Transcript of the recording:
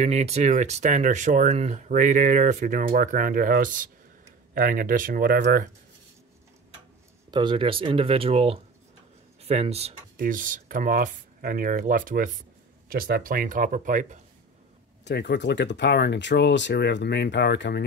You need to extend or shorten radiator if you're doing work around your house, adding addition, whatever. Those are just individual fins. These come off and you're left with just that plain copper pipe. Take a quick look at the power and controls. Here we have the main power coming